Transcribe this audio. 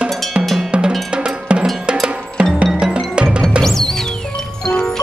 (no speech)